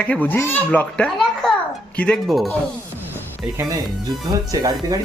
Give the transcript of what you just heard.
দেখে বুঝি ব্লগটা। কি দেখবো? এইখানে যুদ্ধ হচ্ছে গাড়িতে গাড়ি।